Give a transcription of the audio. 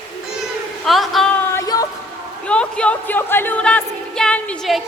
Aa yok. Yok yok yok. Ali Uras gelmeyecek.